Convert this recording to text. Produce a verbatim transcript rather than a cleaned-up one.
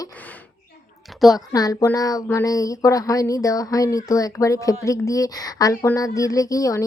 তো এখন আলপনা মানে ইয়ে করা হয়নি, দেওয়া হয়নি। তো একবারে ফেব্রিক দিয়ে আলপনা দিলে কি অনেক।